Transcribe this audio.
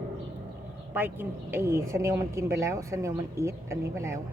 ไปกินไอ้ snail มันกินไปแล้ว snail มัน eat อันนี้ไปแล้ว